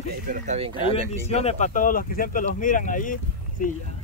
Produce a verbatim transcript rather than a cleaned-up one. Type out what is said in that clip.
Sí, pero está bien Hay grande. Bendiciones para todos los que siempre los miran ahí. Sí, ya.